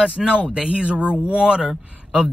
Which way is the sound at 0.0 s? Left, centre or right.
Right.